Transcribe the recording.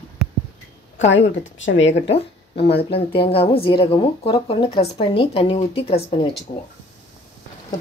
காய் ஒரு 10 நிமிஷம் வேகட்டும். நம்ம அதுக்குள்ளே அந்த தேங்காவும் சீரகமும் குறை குறைன்னு க்ரஷ் பண்ணி தண்ணி ஊற்றி க்ரஷ் பண்ணி வச்சுக்குவோம். இப்போ